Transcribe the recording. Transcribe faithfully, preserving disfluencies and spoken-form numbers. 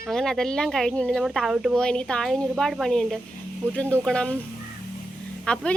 അങ്ങനെ അതെല്ലാം കഴിഞ്ഞിട്ട് നമ്മൾ താഴോട്ട് പോകാം. എനിക്ക് താഴെ ഇനി ഒരുപാട് പണിയുണ്ട്, മുറ്റം തൂക്കണം. അപ്പോൾ.